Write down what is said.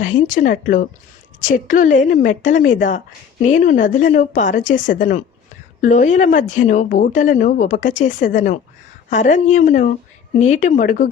గ్రహించునట్లు చెట్లు లేని మెట్టల మీద నేను నదులను పారజేసెదను. లోయల మధ్యను ఊటలను ఉబకచేసెదను. అరణ్యమును నీటి మడుగు.